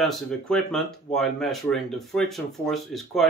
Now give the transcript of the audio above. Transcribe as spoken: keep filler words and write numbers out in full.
Expensive equipment, while measuring the friction force is quite